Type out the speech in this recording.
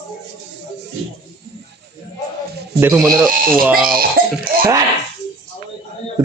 দেখুন বন্ধুরা, ওয়াও।